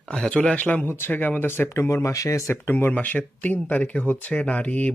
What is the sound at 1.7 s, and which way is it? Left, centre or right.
Speech, left.